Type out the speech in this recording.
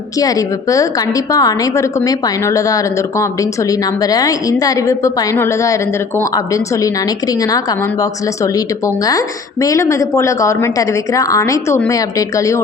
முக்கிய அறிவிப்பு கண்டிப்பாக அனைவருக்குமே பயனுள்ளதாக இருந்திருக்கும் அப்படின்னு சொல்லி நம்புகிறேன். இந்த அறிவிப்பு பயனுள்ளதாக இருந்திருக்கும் அப்படின்னு சொல்லி நினைக்கிறீங்கன்னா கமெண்ட் பாக்ஸில் சொல்லிட்டு போங்க. மேலும் இது போல் கவர்மெண்ட் அறிவிக்கிற அனைத்து உண்மை அப்டேட்களையும்.